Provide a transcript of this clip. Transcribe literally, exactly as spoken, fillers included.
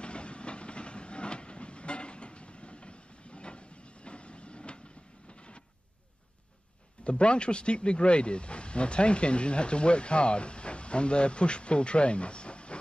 The branch was steeply graded, and the tank engine had to work hard on their push-pull trains.